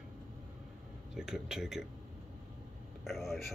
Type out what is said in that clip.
They couldn't take it. Allies.